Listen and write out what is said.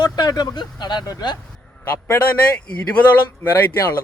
പ്ലോട്ടായിട്ട് നമുക്ക് നടാനായിട്ട് പറ്റുക. കപ്പയുടെ തന്നെ 20ഓളം വെറൈറ്റി ആണുള്ളത്.